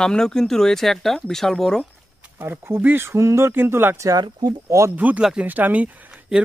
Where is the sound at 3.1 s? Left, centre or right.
Right.